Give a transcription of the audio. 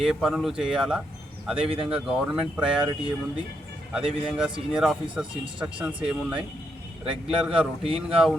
ఏ పనులు చేయాలా, అదేవిధంగా గవర్నమెంట్ ప్రయారిటీ ఏముంది, అదేవిధంగా senior officers instructions ఏమున్నాయి, రెగ్యులర్గా రొటీన్గా.